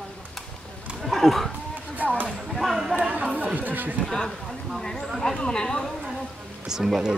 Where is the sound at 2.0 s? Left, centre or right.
Right.